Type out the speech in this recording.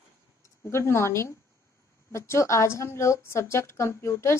Good morning बच्चों, आज हम लोग सब्जेक्ट कंप्यूटर।